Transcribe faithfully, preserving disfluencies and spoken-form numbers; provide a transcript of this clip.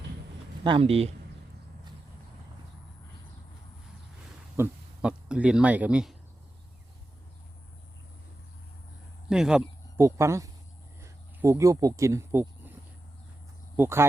น้ำดี พุ่นมักเลียนไม้ก็มี นี่ครับ ปลูกพัง ปลูกอยู่ปลูกกิน ปลูก ปลูกขาย